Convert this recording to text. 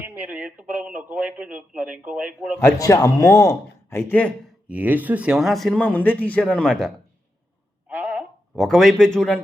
మీరు యేసు ప్రభుని ఒకవైపే చూస్తున్నారు, ఇంకో వైపు కూడా. అచ్చా, అమ్మో, అయితే యేసు సింహ సినిమా ముందే తీశారనమాట. ఆ? ఒకవైపే చూడండి.